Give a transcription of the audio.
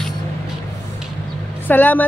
Salamat.